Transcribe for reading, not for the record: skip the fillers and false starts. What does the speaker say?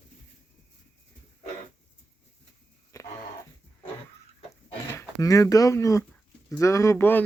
Недавно зарубали.